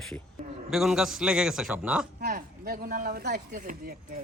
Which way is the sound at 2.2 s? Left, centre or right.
Right.